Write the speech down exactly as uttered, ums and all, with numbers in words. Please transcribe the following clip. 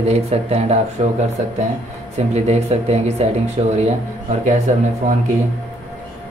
देख सकते हैं एंड आप शो कर सकते हैं। सिंपली देख सकते हैं कि सेटिंग शो हो रही है और कैसे अपने फ़ोन की।